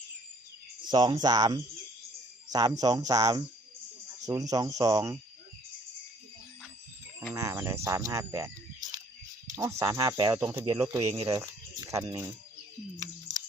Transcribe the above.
23 323 022 ข้างหน้ามันเลย358อ๋อ358เอาตรงทะเบียนรถตัวเองนี่เลยคันหนึ่ง อืม